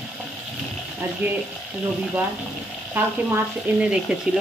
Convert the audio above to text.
আজকে রবিবার, কালকে মাছ এনে রেখেছিল।